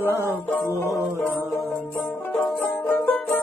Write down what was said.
পরাণে।